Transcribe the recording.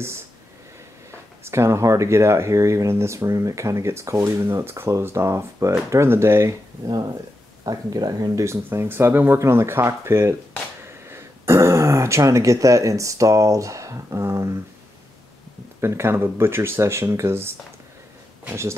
It's kind of hard to get out here, even in this room. It kind of gets cold even though it's closed off. But during the day, I can get out here and do some things. So I've been working on the cockpit, trying to get that installed. It's been kind of a butcher session because there's just